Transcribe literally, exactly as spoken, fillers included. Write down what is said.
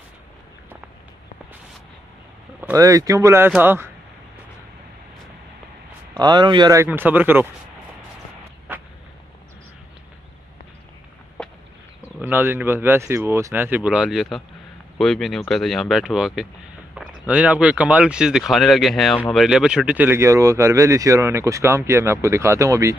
ओए क्यों बुलाया था? आ रहा हूँ यार, एक मिनट सब्र करो। नाज़रीन बस वैसे ही वो उसने ऐसे ही बुला लिया था, कोई भी नहीं, वो कहता यहाँ बैठो आके। नाज़रीन आपको एक कमाल की चीज़ दिखाने लगे हैं हम। हमारी लेबर छुट्टी चली गई और वो घर वेली थी और उन्होंने कुछ काम किया, मैं आपको दिखाता हूँ अभी।